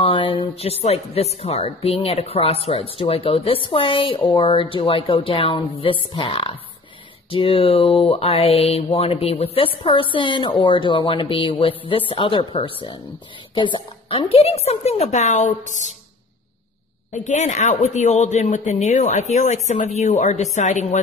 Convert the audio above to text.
On just like this card, being at a crossroads. Do I go this way or do I go down this path? Do I want to be with this person or do I want to be with this other person? Because I'm getting something about, again, out with the old, in with the new. I feel like some of you are deciding whether